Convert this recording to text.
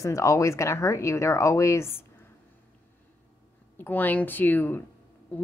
Always going to hurt you. They're always going to